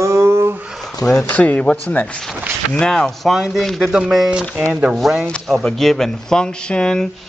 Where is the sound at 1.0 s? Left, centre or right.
Left.